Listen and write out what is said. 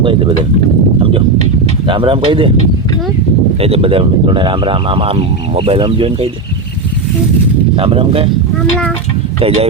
કહી દે બધા, સમજો, રામ રામ કહી દે, કહી દે બધા મિત્રોને રામ રામ. આમ આમ મોબાઈલ આમ જોઈને કહી દે, રામ રામ કહે. કઈ જાય.